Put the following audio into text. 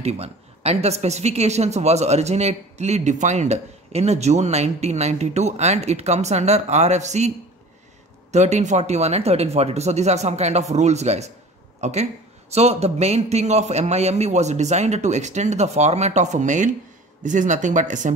And the specifications was originally defined in June 1992, and it comes under RFC 1341 and 1342. So these are some kind of rules, guys. Okay. So the main thing of MIME was designed to extend the format of a mail. This is nothing but